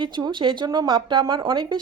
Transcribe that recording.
কিছু, সেই জন্য মাপটা আমার অনেক বেশি।